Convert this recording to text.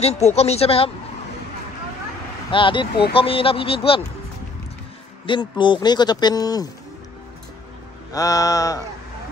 ดินปลูกก็มีใช่ไหมครับ ดินปลูกก็มีนะพี่เพื่อน ดินปลูกนี้ก็จะเป็น